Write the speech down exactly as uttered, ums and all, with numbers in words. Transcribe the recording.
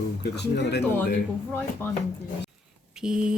그래도 십 년을 했는데. 그릴도 아니고 후라이팬인지. 비.